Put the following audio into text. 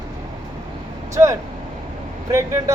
বুঝছেন? প্রেগনেন্ট।